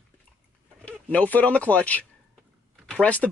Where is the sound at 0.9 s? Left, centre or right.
Left.